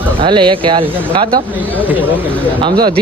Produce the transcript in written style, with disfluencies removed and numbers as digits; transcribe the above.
હાલે એક હાલ ખાતો આમ જો.